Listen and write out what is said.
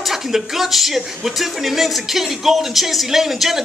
Talking the good shit with Tiffany Minks and Katie Gold and Chasey Lane and Jenna.